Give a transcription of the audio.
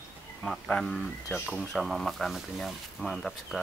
Makan jagung sama makan itunya mantap sekali.